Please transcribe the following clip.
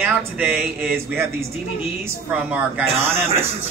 Out today is we have these DVDs from our Guyana missions.